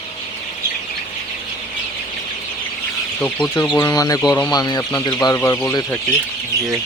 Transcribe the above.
তো প্রচুর পরিমাণে গরম, আমি আপনাদের বারবার বলে থাকি যে।